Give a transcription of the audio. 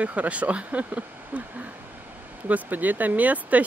И хорошо. Господи, это место